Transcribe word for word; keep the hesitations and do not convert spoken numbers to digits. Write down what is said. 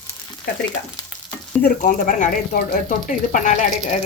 கத்திரிக்காய் இருக்கும். இந்த பாருங்க, அப்படியே தொட்டு இது பண்ணாலே அப்படியே.